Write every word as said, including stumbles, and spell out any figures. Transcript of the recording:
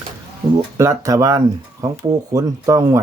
รัฐบาลของปู่ขุนต้องงวด